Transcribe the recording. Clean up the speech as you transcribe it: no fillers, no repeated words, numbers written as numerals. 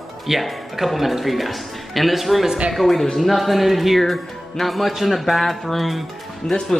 Yeah, a couple minutes for you guys. And this room is echoey. There's nothing in here. Not much in the bathroom. This was